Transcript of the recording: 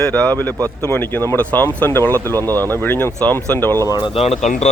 രാവിലെ 10 മണിക്ക് നമ്മുടെ സാംസന്റെ വള്ളത്തിൽ വന്നതാണ്. വിഴിഞ്ഞം സാംസന്റെ വള്ളമാണ്. ഇതാണ്.